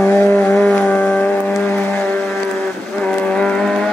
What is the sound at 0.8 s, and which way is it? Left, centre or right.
Vehicle, left.